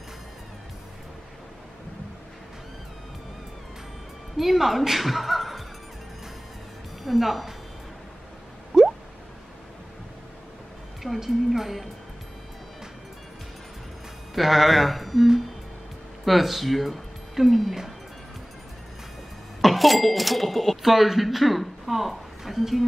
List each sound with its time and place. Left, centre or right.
4.4 s speech: centre
7.0 s a woman's voice: centre
8.7 s drip: centre
11.0 s speech: centre
14.3 s speech: centre
19.6 s speech: centre